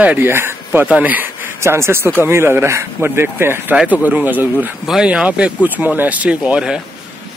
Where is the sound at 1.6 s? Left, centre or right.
Right.